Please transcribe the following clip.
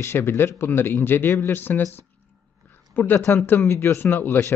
Erişebilir. Bunları inceleyebilirsiniz. Burada tanıtım videosuna ulaşabilirsiniz.